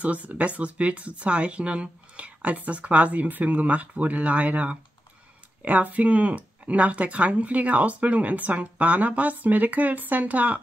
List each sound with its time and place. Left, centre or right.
0.0 s speech: right